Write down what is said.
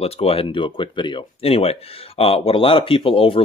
Let's go ahead and do a quick video. Anyway, what a lot of people